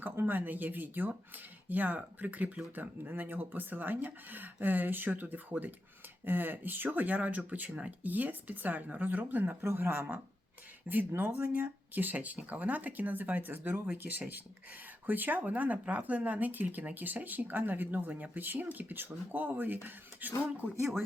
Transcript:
У мене є відео, я прикріплю там на нього посилання, що туди входить. З чого я раджу починати? Є спеціально розроблена програма відновлення кишечника. Вона так і називається "Здоровий кишечник". Хоча вона направлена не тільки на кишечник, а на відновлення печінки, підшлункової, шлунку і ось.